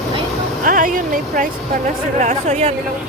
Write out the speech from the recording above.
Ah, ayun, may price pala sila. So, yan.